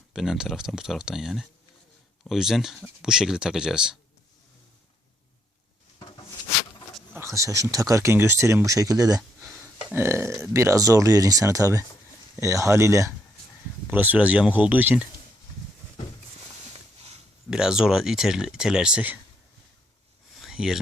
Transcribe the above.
Benden taraftan, bu taraftan yani. O yüzden bu şekilde takacağız. Arkadaşlar şunu takarken göstereyim bu şekilde de biraz zorluyor insanı tabi. Haliyle burası biraz yamuk olduğu için biraz zor itelersek yerine.